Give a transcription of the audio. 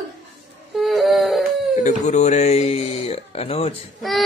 डुग्गू रो रही अनुज।